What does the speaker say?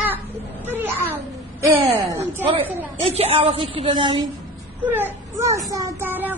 پڕی ئاو. ئێ کێ ئاوەکەی کردە ناوی؟ کورە مامۆستا تارا.